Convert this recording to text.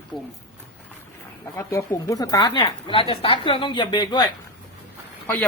ปุ่ม แล้วก็ตัวปุ่ม push start เนี่ย เวลาจะสตาร์ทเครื่องต้องเหยียบเบรกด้วย พอเหยียบ